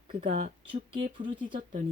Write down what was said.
그가 주께 부르짖었더니.